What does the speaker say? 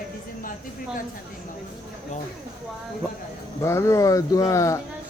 ဒီဇင်ဘာတိပိကချန်တင်မှာ ဘာပြောသူက။